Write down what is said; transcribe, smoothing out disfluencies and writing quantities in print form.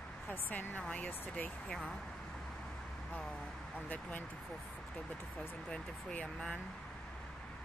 Have seen yesterday here on the 24th of October 2023 a man.